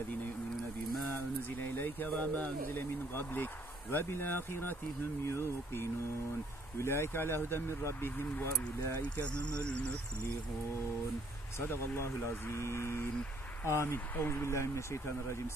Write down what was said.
يؤمنون بما أنزل إليك وما أنزل من قبلك وبالآخرة هم يوقنون. أولئك على هدى من ربهم وأولئك هم المفلحون. Sadakallahul azim. Amin. Euzubillahimineşşeytanirracim.